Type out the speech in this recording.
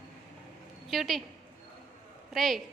Cutie రే.